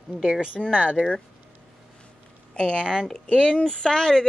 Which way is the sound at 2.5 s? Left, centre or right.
Left.